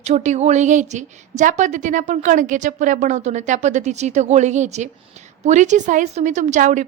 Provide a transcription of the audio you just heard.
छोटी गोळी घ्यायची. ज्या पद्धतीने आपण कणकेच्या पुऱ्या बनवतो ना त्या पद्धतीची इथं गोळी घ्यायची. पुरीची साईज तुम्ही तुमच्या आवडी.